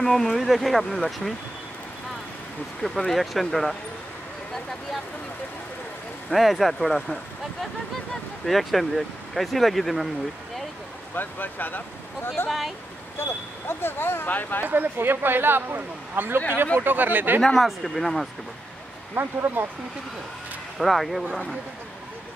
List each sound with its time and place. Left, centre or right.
0.0 s speech: centre
2.8 s speech: centre
6.3 s speech: centre
8.1 s speech: centre
11.1 s speech: left
12.4 s speech: centre
13.2 s speech: left
14.7 s speech: right
17.6 s speech: centre
19.1 s speech: right
20.7 s speech: centre